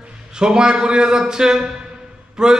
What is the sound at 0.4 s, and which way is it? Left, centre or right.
A man's voice, centre.